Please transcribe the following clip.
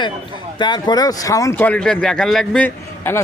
তারপরেও sound quality দেখার লাগবে।